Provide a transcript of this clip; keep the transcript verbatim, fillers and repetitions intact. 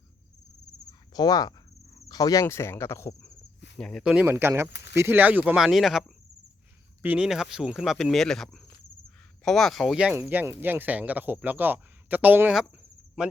เพราะว่า เขาแย่งแสงกับตะขบ เนี่ยตัวนี้เหมือนกันครับ ปีที่แล้วอยู่ประมาณนี้นะครับ ปีนี้นะครับสูงขึ้นมาเป็นเมตรเลยครับ เพราะว่าเขาแย่งแย่งแย่งแสงกับตะขบ แล้วก็จะตรงนะครับ มัน